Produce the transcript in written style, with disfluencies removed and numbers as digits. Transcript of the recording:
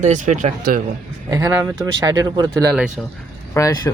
Speed রাখতে হইব। এখানে তুমি 60-এর উপরে তুলে লাইছো প্রায়।